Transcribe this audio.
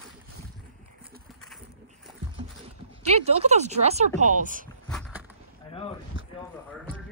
Dude, look at those dresser poles. I know. Did you see all the hardware here?